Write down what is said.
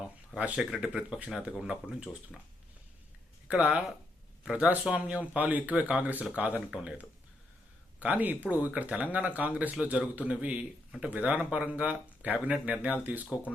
రాజశేఖర రెడ్డి ప్రతిపక్ష నేతగా ఉన్నప్పటి నుంచి చూస్తున్నా. ఇక్కడ ప్రజాస్వామ్యం పాలు ఎక్కువే కాంగ్రెస్లో, కాదనటం లేదు. కానీ ఇప్పుడు ఇక్కడ తెలంగాణ కాంగ్రెస్లో జరుగుతున్నవి అంటే విధానపరంగా కేబినెట్ నిర్ణయాలు తీసుకోకుండా.